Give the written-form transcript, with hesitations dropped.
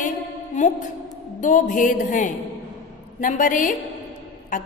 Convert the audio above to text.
मुख्य दो भेद हैं। नंबर 1।